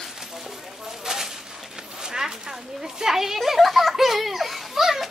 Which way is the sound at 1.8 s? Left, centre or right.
Centre.